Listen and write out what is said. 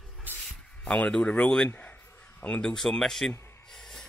I'm going to do the ruling. I'm going to do some meshing.